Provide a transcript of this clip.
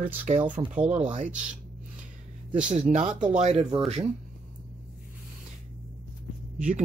Scale from Polarlights. This is not the lighted version. As you can